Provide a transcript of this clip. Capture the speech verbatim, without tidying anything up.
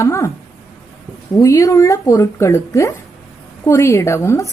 உயிருள்ள பொருட்களுக்கு குறியிடவும்.